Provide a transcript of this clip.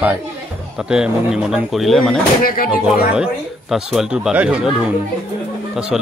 পায়। তাতে মোক নিমন্ত্ৰণ কৰিলে, মানে লগৰ হয়, তাৰ ছোৱালীটোৰ বাৰ্থডে আছে ধুন, তাৰ ছোৱালী।